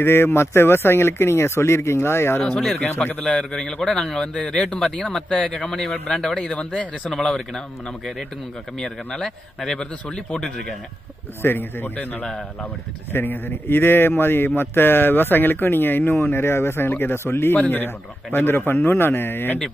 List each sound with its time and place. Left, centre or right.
0.0 s a man's voice: left
2.4 s speech: centre
2.8 s a man's voice: left
3.3 s speech: centre
7.3 s speech: centre
9.6 s speech: centre
10.0 s speech: centre
11.4 s a man's voice: left
17.6 s a man's voice: left